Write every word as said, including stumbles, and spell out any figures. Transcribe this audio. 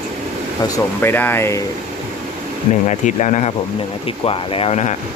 ผสมไปได้ หนึ่งอาทิตย์แล้วนะครับผมหนึ่งอาทิตย์กว่าแล้วนะฮะ